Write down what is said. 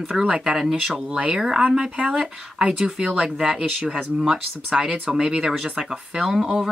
Through like that initial layer on my palette, I do feel like that issue has much subsided. So maybe there was just like a film over.